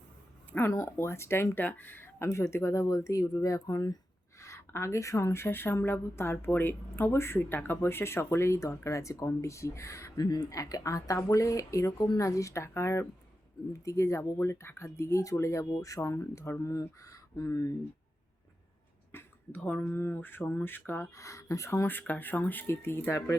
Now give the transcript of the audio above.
কারণ ওয়াচ টাইমটা আমি সত্যি কথা বলতে ইউটিউবে এখন আগে সংসার সামলাবো, তারপরে অবশ্যই টাকা পয়সা সকলেরই দরকার আছে কম বেশি। তা বলে এরকম না যে টাকার দিকে যাব বলে টাকার দিকেই চলে যাব। ধর্ম, সংস্কার, সংস্কৃতি, তারপরে।